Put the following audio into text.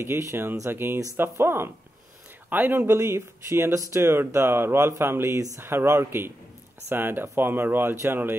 Allegations against the firm. I don't believe she understood the royal family's hierarchy, said a former royal journalist.